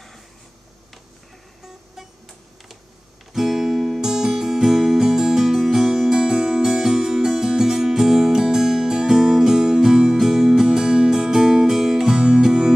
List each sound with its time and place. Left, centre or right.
3.3 s music: centre
12.2 s music: right